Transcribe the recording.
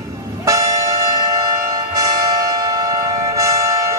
(no speech)